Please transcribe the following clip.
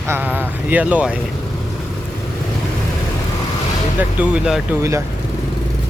Yellow आहे. इथलं two wheeler, two wheeler.